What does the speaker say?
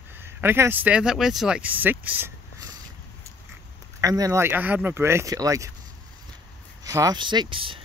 And I kind of stayed that way till like 6. And then like I had my break at like 6:30.